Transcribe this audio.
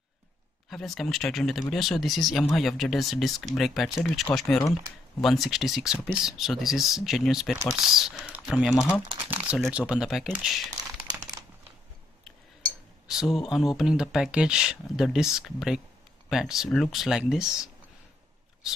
Hi friends, coming straight into the video. So this is Yamaha FZS disc brake pad set, which cost me around 166 rupees. So this is genuine spare parts from Yamaha. So let's open the package. So on opening the package, the disc brake pads looks like this.